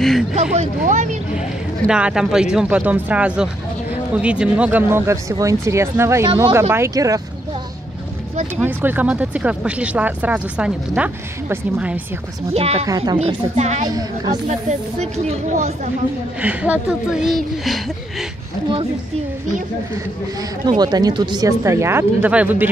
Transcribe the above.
Какой домик. Да, там пойдем потом сразу. Увидим много-много всего интересного и много байкеров. Да. Ой, сколько мотоциклов. Пошли сразу с Аней туда. Поснимаем всех, посмотрим, какая там красота. О мотоцикле розовом. Вот тут увидишь. Может, ты увидишь. Ну вот, они тут все стоят. Давай выберем.